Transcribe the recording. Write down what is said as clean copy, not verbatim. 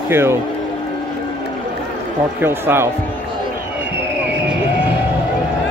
Hill, Park Hill South.